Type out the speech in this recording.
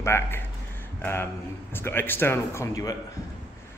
Back. It's got external conduit.